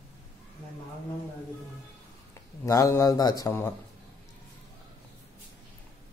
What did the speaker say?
4 நாள் ஆகுது. 4 நாள் தான் ஆச்சாம்மா.